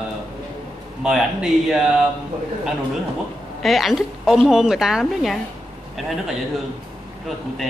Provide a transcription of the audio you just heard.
Mời ảnh đi ăn đồ nướng Hàn Quốc. Ê, ảnh thích ôm hôn người ta lắm đó nha. Em thấy rất là dễ thương, rất là cute.